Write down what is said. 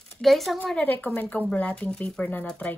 Guys, ang marirecommend kong blotting paper na na-try